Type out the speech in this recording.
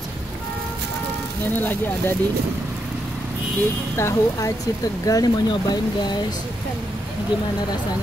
Ini lagi ada di Tahu Aci Tegal nih, mau nyobain guys. Ini gimana rasanya?